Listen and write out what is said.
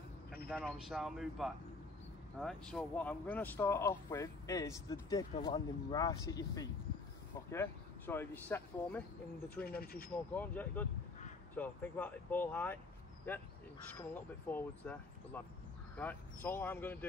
And then obviously I'll move back. Alright, so what I'm going to start off with is the dipper landing right at your feet. Okay, so if you set for me in between them two small cones, yeah, good. So think about it, ball height, yeah, you just come a little bit forwards there, good lad. Right, so all I'm going to do